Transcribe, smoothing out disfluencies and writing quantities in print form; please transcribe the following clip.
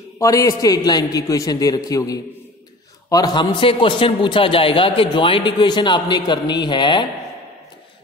और ये straight line की इक्वेशन दे रखी होगी। और हमसे क्वेश्चन पूछा जाएगा कि ज्वाइंट इक्वेशन आपने करनी है।